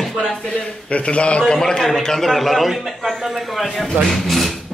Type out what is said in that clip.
Por hacer el... Esta es la cámara que me acaban de regalar hoy. ¿Cuánto me cobraría?